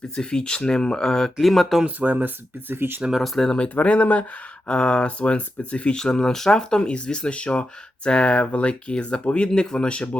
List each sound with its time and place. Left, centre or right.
0.2 s speech: centre
1.1 s speech: centre
2.0 s speech: right
3.2 s speech: centre
3.6 s speech: left
4.7 s speech: left
6.0 s speech: centre